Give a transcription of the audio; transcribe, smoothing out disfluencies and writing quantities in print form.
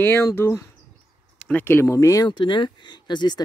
Naquele momento, né? Às vezes está